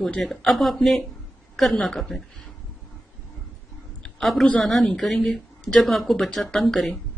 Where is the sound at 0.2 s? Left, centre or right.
Centre.